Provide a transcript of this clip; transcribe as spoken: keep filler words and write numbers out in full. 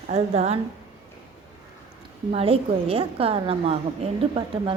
அதுதான் மழை குறைய காரணமாகும் என்று பட்டமரம்.